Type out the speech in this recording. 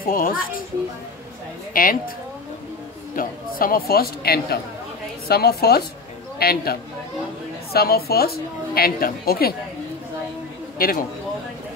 First nth term, sum of first n term, sum of first n term, sum of first n term. Okay, এরকম।